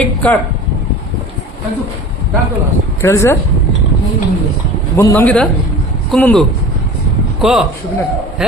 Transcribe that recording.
কাট। কেডা দিছে? বন্ধু নাম কিটা? কোন বন্ধু ক? হ্যাঁ।